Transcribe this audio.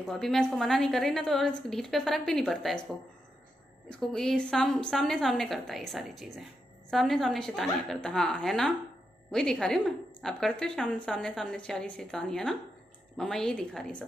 अभी मैं इसको मना नहीं कर रही ना, तो और इस ढीठ पे फ़र्क भी नहीं पड़ता है इसको। इसको ये सामने सामने करता है, ये सारी चीज़ें सामने सामने शैतानियाँ करता है। हाँ है ना, वही दिखा रही हूँ मैं। आप करते हो सामने सामने सारी शैतानियाँ ना, मम्मा यही दिखा रही है सब।